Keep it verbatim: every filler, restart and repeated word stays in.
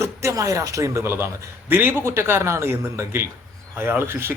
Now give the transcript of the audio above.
കൃത്യമായ രാഷ്ട്രീയം ഉണ്ട് എന്നുള്ളതാണ്. ദിലീപ് കുറ്റക്കാരനാണ് എന്നുണ്ടെങ്കിൽ അയാൾ ശിക്ഷിക്കപ്പെടും.